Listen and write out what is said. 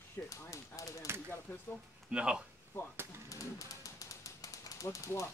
Shit, I am out of ammo. You got a pistol? No. Fuck. Let's bluff.